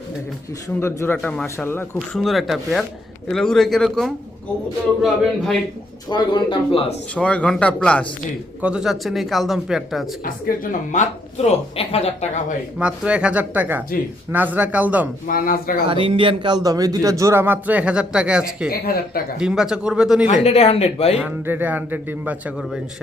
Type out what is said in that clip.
দেখেন কি সুন্দর জোড়াটা, মাশাআল্লাহ, খুব সুন্দর একটা পেয়ার। এগুলো উড়ে কিরকম? কবুতর উড়াবেন ভাই 6 ঘন্টা প্লাস। 6 ঘন্টা প্লাস। জি। কত চাচ্ছেন এই কালদম পেয়ারটা আজকে? আজকের জন্য মাত্র 1000 টাকা ভাই। মাত্র 1000 টাকা। জি। নাজরা কালদম মা নাজরা আর ইন্ডিয়ান কালদম, এই দুইটা জোড়া মাত্র 1000 টাকা আজকে। 1000 টাকা। ডিম বাচ্চা করবে তো নিলে? 100-এ 100 ভাই। 100-এ 100 ডিম বাচ্চা করবে।